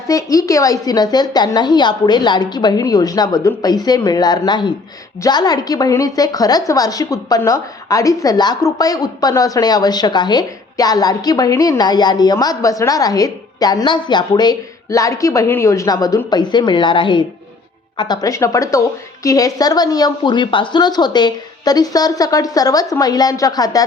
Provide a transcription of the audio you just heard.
E KYC नसेल त्यांनाही यापुढे लाडकी बहीण योजनामधून पैसे मिळणार नाहीत. ज्या लाडकी बहिणीचे खरंच वार्षिक उत्पन्न 2.5 लाख रुपये उत्पन्न असणे आवश्यक आहे, त्या लाडकी बहिणींना या नियमात बसणार आहेत, त्यांनाच यापुढे लाडकी बहीण योजनामधून पैसे मिळणार आहेत. आता प्रश्न पडतो की हे सर्व नियम पूर्वीपासूनच होते, तरी सरसकट सर्वच महिलांच्या खात्यात.